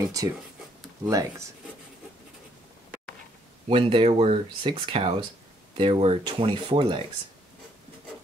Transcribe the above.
2. Legs. When there were 6 cows, there were 24 legs.